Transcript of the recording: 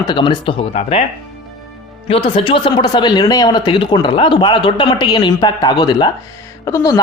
ಅಂತ ಗಮನಿಸ್ತಾ ಹೋಗೋದಾದ್ರೆ, ಇವತ್ತು ಸಚಿವ ಸಂಪುಟ ಸಭೆಯಲ್ಲಿ ನಿರ್ಣಯವನ್ನು ತೆಗೆದುಕೊಂಡ್ರಲ್ಲ, ಅದು ಬಹಳ ದೊಡ್ಡ ಮಟ್ಟಿಗೆ ಏನು ಇಂಪ್ಯಾಕ್ಟ್ ಆಗೋದಿಲ್ಲ. ಅದೊಂದು.